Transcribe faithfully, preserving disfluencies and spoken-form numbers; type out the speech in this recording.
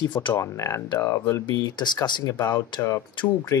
Photon, and uh, we'll be discussing about uh, two great.